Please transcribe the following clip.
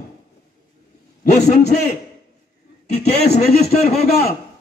वो समझे कि केस रजिस्टर होगा।